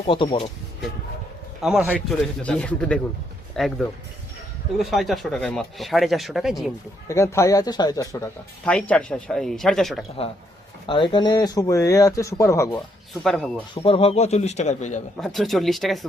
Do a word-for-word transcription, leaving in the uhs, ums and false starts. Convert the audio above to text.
কত বড় দেখুন, আমার হাইট চলে এসেছে দেখো। জিএম টু দেখুন একদম। এগুলো সাড়ে চারশো টাকায় মাত্র। সাড়ে চারশো টাকায় জিএম টু। এখানে থাই আছে সাড়ে চারশো টাকা। থাই চারশো, এই সাড়ে চারশো টাকা। হ্যাঁ, আর এখানে সুপ- এ আছে সুপার ভাগুয়া। সুপার ভাগুয়া। সুপার ভাগুয়া চল্লিশ টাকায় পেয়ে যাবে। মাত্র চল্লিশ টাকায়।